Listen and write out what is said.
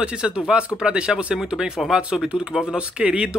Notícias do Vasco para deixar você muito bem informado sobre tudo que envolve o nosso querido